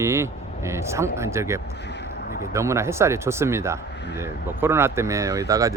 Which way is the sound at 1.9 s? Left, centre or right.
Left.